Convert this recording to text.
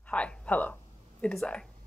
Hi, hello, it is I.